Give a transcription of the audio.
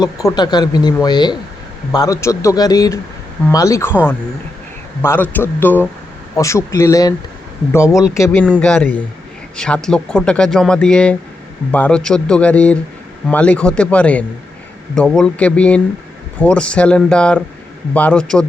লক্ষ টাকার বিনিময়ে 12-14 গাড়ির মালিক হন। 12-14 অশোক Leyland double cabin গাড়ি 7 লক্ষ টাকা জমা দিয়ে 12-14 গাড়ির মালিক হতে পারেন। Double cabin 4 cylinder 12-14।